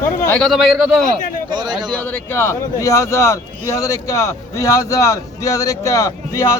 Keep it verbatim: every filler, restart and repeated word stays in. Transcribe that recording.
এই কত বাইকের কত? দুই হাজার একা, দুই হাজার, দুই হাজার একা, দুই হাজার, দুই হাজার একা, দুই হাজার।